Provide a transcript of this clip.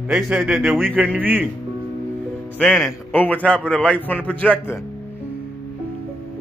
They said that we couldn't view. Standing over top of the light from the projector.